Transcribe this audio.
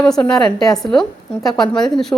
ఉన్నారంటే అసలు ఇంకా కొంతమంది.